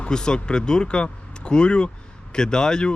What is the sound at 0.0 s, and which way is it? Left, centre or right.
Speech, centre.